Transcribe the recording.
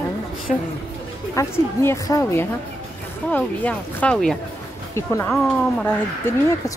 شوف عرفتي الدنيا خاوية، ها خاوية خاوية، كيكون عامرة هاد الدنيا.